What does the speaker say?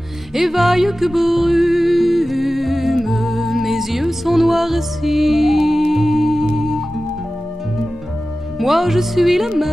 Et vaille que brume, mes yeux sont noircis. Moi je suis la